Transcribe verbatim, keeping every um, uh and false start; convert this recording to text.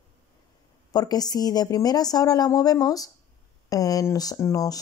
Porque si de primeras ahora la movemos, eh, nos, nos